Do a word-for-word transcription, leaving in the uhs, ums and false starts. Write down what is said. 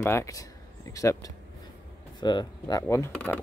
Backed, except for that one. That